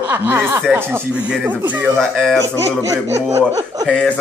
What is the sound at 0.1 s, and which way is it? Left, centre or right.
Speech, right.